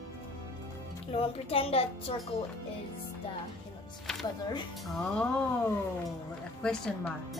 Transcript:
No, and pretend that circle is the, you know, buzzer. Oh, a question mark.